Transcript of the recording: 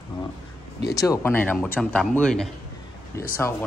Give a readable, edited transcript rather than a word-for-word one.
Đó. Đĩa trước của con này là 180 này, đĩa sau của